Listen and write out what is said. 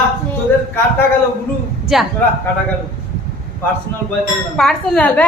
তোদের কাটা গেল গুরু। যা। তোরা কাটা গেল, personal boyfriend. Personal.